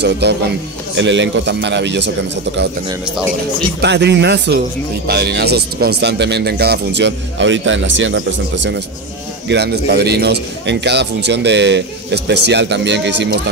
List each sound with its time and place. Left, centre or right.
0.0 s a man's voice: right
3.8 s a man's voice: right